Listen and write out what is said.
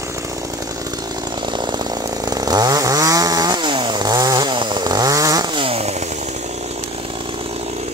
(no speech)